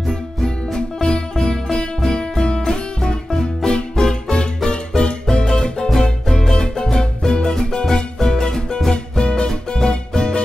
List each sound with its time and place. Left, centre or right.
1.0 s music: centre